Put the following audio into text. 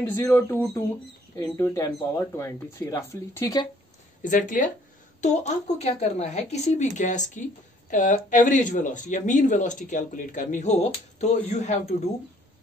022 into 10 power 23 रफली, ठीक है? Is that clear? तो आपको क्या करना है, किसी भी गैस की एवरेज वेलोसिटी या mean velocity calculate करनी हो तो you have to do.